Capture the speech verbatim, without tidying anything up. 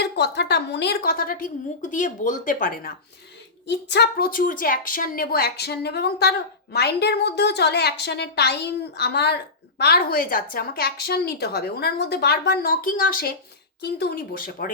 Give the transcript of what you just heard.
কথাটা, মনের কথাটা ঠিক মুখ দিয়ে বলতে পারে না। ইচ্ছা প্রচুর যে অ্যাকশান নেব, অ্যাকশান নেব, এবং তার মাইন্ডের মধ্যেও চলে অ্যাকশানের টাইম আমার পার হয়ে যাচ্ছে, আমাকে অ্যাকশান নিতে হবে। ওনার মধ্যে বারবার নকিং আসে, কিন্তু উনি বসে পড়ে।